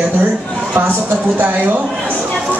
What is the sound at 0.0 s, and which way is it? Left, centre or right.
Speech, right.